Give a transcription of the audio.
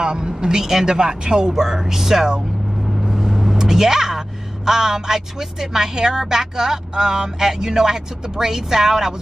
the end of October. So yeah, I twisted my hair back up. You know, I had took the braids out. I was